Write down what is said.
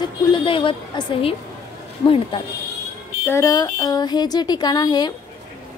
कुलदैवत असंही म्हणतात. तर हे जे ठिकाण आहे.